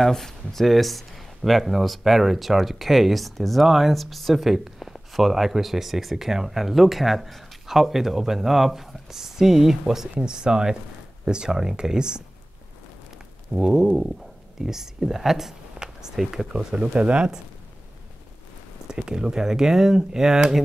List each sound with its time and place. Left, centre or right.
0.1 s speech: centre
3.6 s speech: centre
3.9 s speech: centre
13.5 s speech: centre
16.5 s speech: right
18.9 s speech: centre